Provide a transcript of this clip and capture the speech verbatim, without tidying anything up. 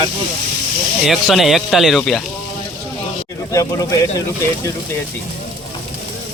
એકસો ને એકતાલીસ રૂપિયા. રૂપિયા બોલો ભાઈ, એસી રૂપિયા, એસી રૂપિયા, એસી.